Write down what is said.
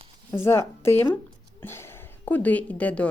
За тим, куди йде дощ.